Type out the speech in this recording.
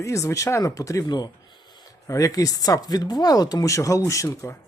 І, звичайно, потрібно якийсь ЦАП відбувало, тому що Галущенко.